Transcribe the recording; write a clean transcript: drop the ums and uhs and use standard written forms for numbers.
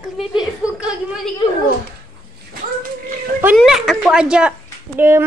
Bebek buka gimana keluar. Penat aku ajak dia.